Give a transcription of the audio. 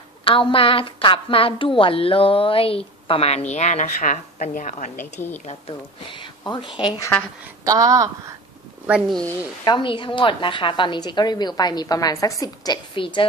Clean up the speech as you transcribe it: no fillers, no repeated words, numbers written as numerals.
เอามากลับมาด่วนเลย ประมาณนี้นะคะ ปัญญาอ่อนได้ที่อีกแล้วตู โอเคค่ะ ก็ วันนี้ก็มีทั้งหมดนะคะ ตอนนี้จิ๊กก็รีวิวไปมีประมาณสัก 17 ฟีเจอร์